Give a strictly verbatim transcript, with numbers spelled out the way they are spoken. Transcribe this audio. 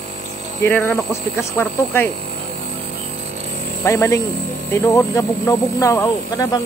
Dire ra naman ko pikas kwarto kay may maning tinuod nga bugnaw-bugnaw aw kana bang.